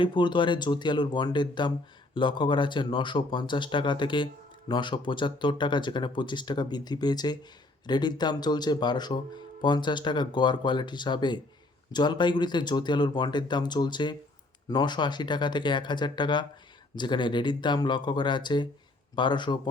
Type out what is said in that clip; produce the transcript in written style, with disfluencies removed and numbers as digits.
আলিপুরদুয়ারে জ্যোতি আলুর বন্ডের দাম লক্ষ্য করা যাচ্ছে 950 টাকা থেকে 975 টাকা, যেখানে 25 টাকা বৃদ্ধি পেয়েছে। রেডির দাম চলছে 1250 টাকা গড় কোয়ালিটি হিসাবে। জলপাইগুড়িতে জ্যোতি আলুর বন্ডের দাম চলছে 980 টাকা থেকে 1000 টাকা, যেখানে রেডির দাম লক্ষ্য করা আছে 1200।